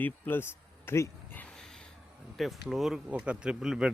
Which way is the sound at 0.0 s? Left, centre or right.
Left.